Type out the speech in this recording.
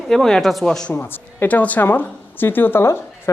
এবং attach washroom আছে। এটা হচ্ছে আমার তৃতীয় তলার।